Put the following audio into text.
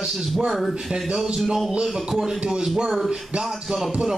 His word, and those who don't live according to his word, God's going to put them